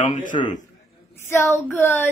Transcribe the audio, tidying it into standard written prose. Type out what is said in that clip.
Tell them the truth. So good.